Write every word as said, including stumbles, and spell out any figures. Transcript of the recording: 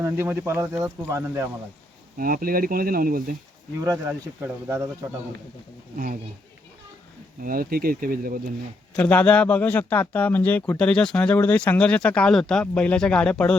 नंदीमध्ये पळाला त्याचाच खूप आनंद आहे आम्हाला. अं, आपली गाडी कोणाच्या नावाने बोलते? युवराज राजू शेठ कडव, दादाचा छोटा मुलगा. हां का, दादा ठीक आहे, इतक्या वेळ दिल्याबद्दल धन्यवाद. तर दादा, बघू शकता आता म्हणजे खुटारीच्या सोन्याच्या कुठेतरी संघर्षाचा काळ होता, बैलाच्या गाड्या पडत.